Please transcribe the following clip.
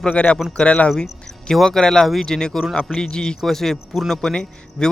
प्रकारे आपण करायला हवी, केव्हा करायला हवी, जेणेकरून आपली जी eKYC आहे पूर्णपणे.